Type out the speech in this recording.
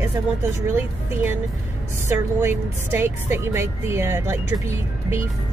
Is I want those really thin sirloin steaks that you make the like drippy beef.